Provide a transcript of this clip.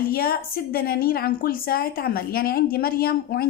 علياء 6 دنانير عن كل ساعة عمل، يعني عندي مريم وعندي.